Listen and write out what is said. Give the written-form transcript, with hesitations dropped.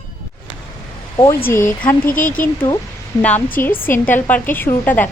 ওই যে এখান থেকেই কিন্তু নামচির সেন্ট্রাল পার্কের শুরুটা দেখা।